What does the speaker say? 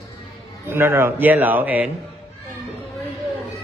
No, yellow and.